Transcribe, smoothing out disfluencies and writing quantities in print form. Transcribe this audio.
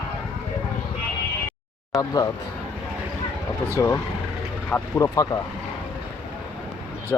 চাঁদ রাত, অথচ হাট পুরো ফাঁকা।